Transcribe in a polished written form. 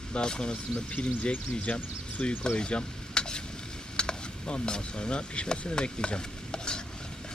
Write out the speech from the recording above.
Daha sonrasında pirinci ekleyeceğim. Suyu koyacağım. Ondan sonra pişmesini bekleyeceğim.